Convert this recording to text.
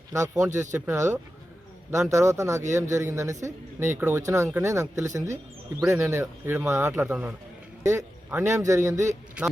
నాకు ఫోన్ చేసి చెప్పినారు. దాని తర్వాత నాకు ఏం జరిగిందనేసి నేను ఇక్కడ వచ్చినాకనే నాకు తెలిసింది. ఇప్పుడే నేను ఇక్కడ మాట్లాడుతున్నాను. అన్యాయం జరిగింది.